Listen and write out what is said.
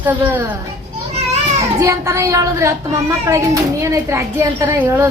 ಅದು ಅಜ್ಜಿ ಅಂತಾನೆ ಹೇಳುದ್ರಿ. 10 ಮೊಮ್ಮಕ್ಕಳಾಗಿಂದ ಇನ್ನೇನೈತ್ರಿ, ಅಜ್ಜಿ ಅಂತಾನೆ ಹೇಳೋದು.